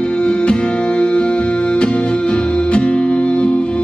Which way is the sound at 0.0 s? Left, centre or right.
Left.